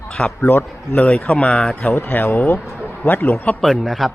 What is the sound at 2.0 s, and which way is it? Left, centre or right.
Speech, left.